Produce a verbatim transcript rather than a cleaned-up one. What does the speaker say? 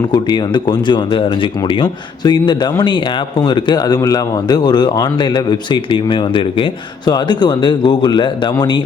முன்கூட்டியே வந்து கொஞ்சம் வந்து அறிஞ்சிக்க முடியும். ஸோ இந்த தமனி ஆப்பும் இருக்குது. அதுவும் இல்லாமல் வந்து ஒரு ஆன்லைனில் வெப்சைட்லேயுமே வந்து இருக்குது. ஸோ அதுக்கு வந்து கூகுளில் தமனி.